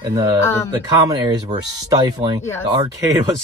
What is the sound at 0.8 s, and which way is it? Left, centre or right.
Speech, centre.